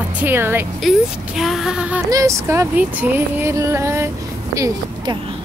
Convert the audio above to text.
Till Ica. Nu ska vi till Ica.